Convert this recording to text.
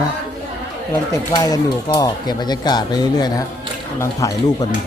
กำลังเก็บไหว้กันอยู่ก็เก็บบรรยากาศไปเรื่อยๆนะฮะกำลังถ่ายรูปกัน